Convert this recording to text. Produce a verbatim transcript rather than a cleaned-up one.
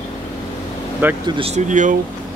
Back to the studio.